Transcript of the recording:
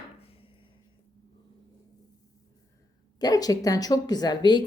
Gerçekten çok güzel.